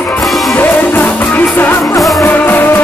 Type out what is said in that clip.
Mbega.